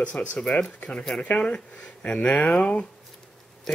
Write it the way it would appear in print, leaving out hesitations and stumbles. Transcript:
That's not so bad. Counter, counter, counter. And now...